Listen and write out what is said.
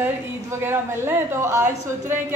ईद वगैरह मिल रहे हैं, तो आज सोच रहे हैं कि।